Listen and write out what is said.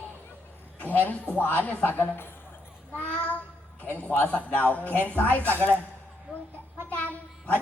แขนขวาเนี่ยสักอะไร ดาว แขนขวาสักดาว แขนซ้ายสักอะไร ดวงพระจันทร์ พระ